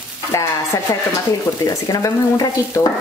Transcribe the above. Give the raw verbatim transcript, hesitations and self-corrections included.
La salsa de tomate y el curtido. Así que nos vemos en un ratito.